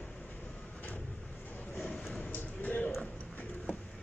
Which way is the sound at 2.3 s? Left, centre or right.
Left.